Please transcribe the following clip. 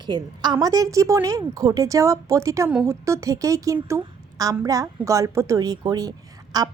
আমাদের জীবনে ঘটে যাওয়া প্রতিটা মুহূর্ত থেকেই কিন্তু আমরা গল্প তৈরি করি।